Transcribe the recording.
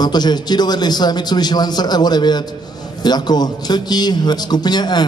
Protože ti dovedli své Mitsubishi Lancer Evo 9 jako třetí ve skupině E.